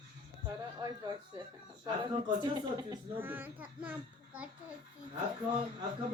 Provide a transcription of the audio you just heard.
Para ay başı. Para Efkan kaça satıyorsun abi? Tamam. Efkan.